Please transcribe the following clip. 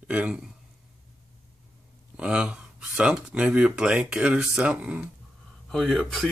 And, well, something, maybe a blanket or something. Oh, yeah, please.